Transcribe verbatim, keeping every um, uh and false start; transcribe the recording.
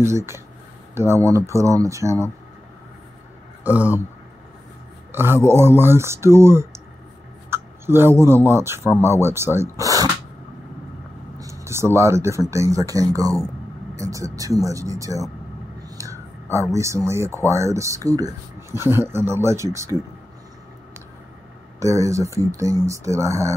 Music that I want to put on the channel. Um, I have an online store that I want to launch from my website. Just a lot of different things. I can't go into too much detail. I recently acquired a scooter, an electric scooter. There is a few things that I have.